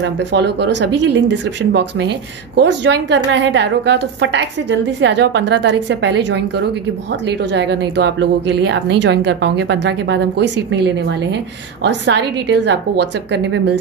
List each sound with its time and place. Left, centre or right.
0.0 s speech: right